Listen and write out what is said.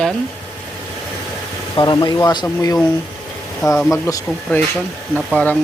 Yan. Para maiwasan mo yung mag-loose compression na parang.